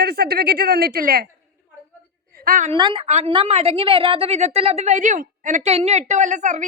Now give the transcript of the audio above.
Certificate തന്നിട്ടില്ലേ? ആ, എന്നാ മടങ്ങി വരാത്ത വിധത്തിൽ അത് വരും. എനിക്ക് ഇന്നും 8 കൊല്ലം സർവീസ്.